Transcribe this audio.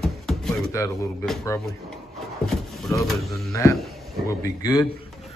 Play with that a little bit probably. But other than that, we'll be good.